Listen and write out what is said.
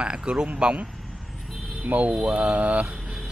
Mạ chrome bóng màu.